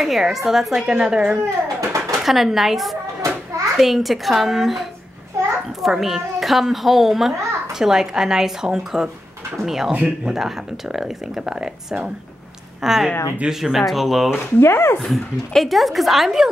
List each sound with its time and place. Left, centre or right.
0.0 s speech: centre
1.8 s pigeon: right
2.2 s a woman's voice: centre
3.2 s children playing: right
3.8 s a woman's voice: centre
14.6 s speech: left
15.0 s a woman's voice: centre